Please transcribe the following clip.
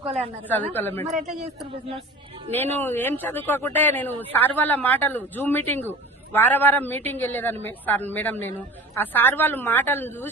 అన్నారు కదా? చదువుకోలే మేడం. మరి ఎట్లా చేస్తారు బిజినెస్? నేను ఏం చదువుకోకుంటే నేను సార్ వాళ్ళ మాటలు, జూమ్ మీటింగ్, వార వారం మీటింగ్ వెళ్ళేదాన్ని సార్ మేడం. నేను ఆ సార్ వాళ్ళ మాటలు చూసి.